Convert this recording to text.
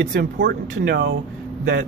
It's important to know that